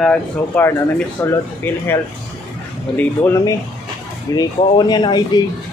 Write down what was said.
So far, na nami sulod sa PhilHealth. Wali doon nami. Gini ko niya na ID.